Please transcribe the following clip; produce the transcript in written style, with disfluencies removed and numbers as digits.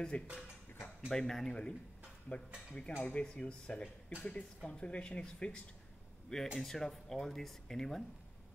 Use it by manually, but we can always use select. If it is configuration is fixed, instead of all this anyone,